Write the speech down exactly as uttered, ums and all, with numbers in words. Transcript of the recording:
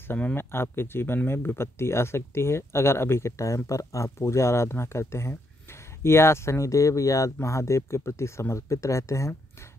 समय में आपके जीवन में विपत्ति आ सकती है। अगर अभी के टाइम पर आप पूजा आराधना करते हैं या शनिदेव या महादेव के प्रति समर्पित रहते हैं।